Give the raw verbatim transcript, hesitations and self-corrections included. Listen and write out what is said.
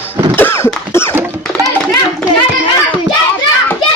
(no speech)